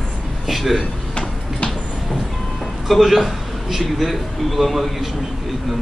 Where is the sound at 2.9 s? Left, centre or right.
Centre.